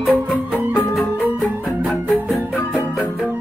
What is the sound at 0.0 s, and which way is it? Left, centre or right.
Music, centre.